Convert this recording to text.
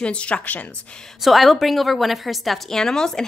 Instructions. So I will bring over one of her stuffed animals and